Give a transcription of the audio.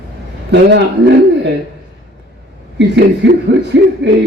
मला आनंद आहे की त्यांची पुढची पिढी.